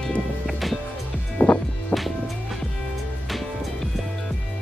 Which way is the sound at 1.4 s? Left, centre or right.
Left.